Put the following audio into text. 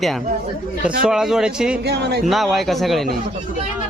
त्या तर 16 जोड्याची नाव आहे का सगळ्यांनी?